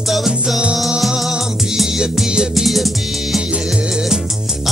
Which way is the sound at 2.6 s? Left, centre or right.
Centre.